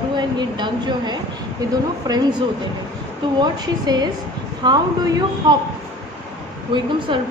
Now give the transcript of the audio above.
And ये duck जो है, ये दोनों फ्रेंड्स होते हैं। तो what she says, "How do you hop?" वो एकदम।